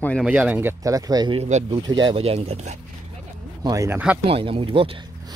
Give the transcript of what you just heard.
Majdnem, hogy elengedtelek, vedd úgy, hogy el vagy engedve. Majdnem, hát majdnem úgy volt.